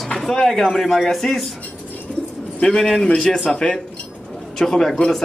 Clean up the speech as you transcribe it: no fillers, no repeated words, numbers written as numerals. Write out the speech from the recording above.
تو یک امری مگسیس ببینین، مژه سفید، چه خوب یک گل.